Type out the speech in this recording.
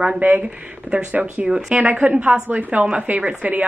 Run big, but they're so cute. And I couldn't possibly film a favorites video.